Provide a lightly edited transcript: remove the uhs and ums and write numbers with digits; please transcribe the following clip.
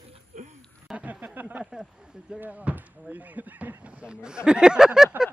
Summer.